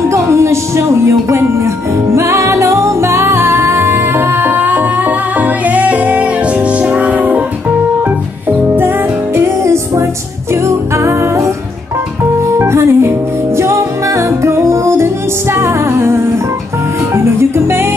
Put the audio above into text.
Gonna show you when you're mine, oh mine. Yeah, that is what you are, honey. You're my golden star. You know you can make.